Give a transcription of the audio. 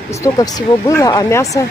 И столько всего было, а мясо.